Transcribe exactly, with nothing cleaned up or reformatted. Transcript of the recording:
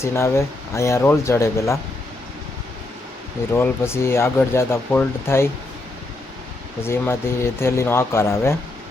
આવે. અહીંયા રોલ ચડે પહેલાં, એ રોલ પછી આગળ જતા ફોલ્ડ થાય, પછી એમાંથી થેલીનો આકાર આવે.